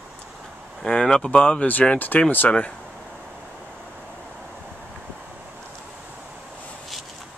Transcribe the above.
And up above is your entertainment center.